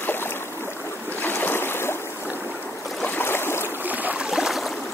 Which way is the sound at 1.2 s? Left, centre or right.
Left.